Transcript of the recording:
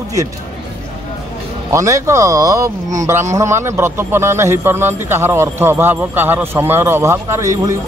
ଏଠି ଅନେକ ବ୍ରାହ୍ମଣମାନେ ବ୍ରତୋପନୟନ ହେଇପାରୁନାହାନ୍ତି, କାହାର ଅର୍ଥ ଅଭାବ, କାହାର ସମୟର ଅଭାବ, କାହାର ଏଇଭଳି।